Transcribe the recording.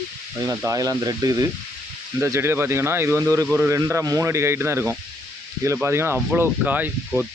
பார்த்தீங்கன்னா Thailand red இது. இந்த செடியில் பார்த்தீங்கன்னா இது வந்து ஒரு 2.5-3 அடி ஹைட்டு தான் இருக்கும். இதில் பார்த்தீங்கன்னா அவ்வளோ காய்.